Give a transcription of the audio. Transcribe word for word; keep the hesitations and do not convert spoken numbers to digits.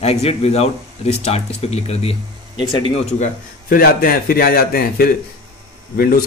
Exit without restart, इस पर click कर दिए, एक सेटिंग हो चुका है। फिर जाते हैं, फिर यहाँ जाते हैं, फिर विंडोज़।